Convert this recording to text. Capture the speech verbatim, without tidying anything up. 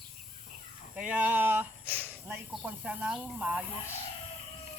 Kaya naikukon siya ng maayos.